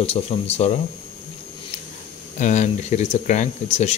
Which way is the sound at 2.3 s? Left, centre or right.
Left.